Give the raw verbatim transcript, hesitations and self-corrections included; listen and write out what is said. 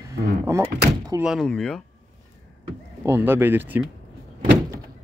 Ama kullanılmıyor. Onu da belirteyim.